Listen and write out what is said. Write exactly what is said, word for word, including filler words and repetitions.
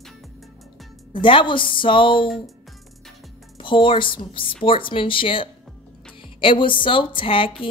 That was so poor sportsmanship. It was so tacky.